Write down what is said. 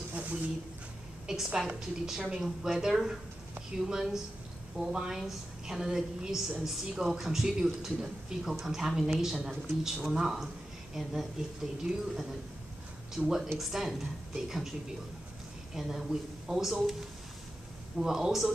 We expect to determine whether humans, bovines, Canada geese, and seagull contribute to the fecal contamination at the beach or not. And if they do, and to what extent they contribute. And we will also